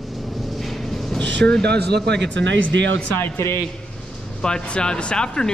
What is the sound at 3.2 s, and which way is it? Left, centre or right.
Speech, left.